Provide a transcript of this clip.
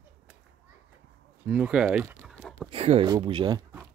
No hej. Hej, łobuzie.